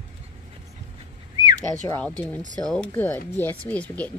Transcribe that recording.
You guys are all doing so good. Yes, we is. We're getting